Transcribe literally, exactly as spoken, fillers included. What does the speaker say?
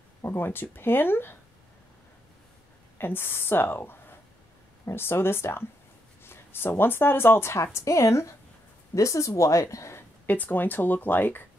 We're going to pin and sew. We're gonna sew this down. So once that is all tacked in, this is what it's going to look like.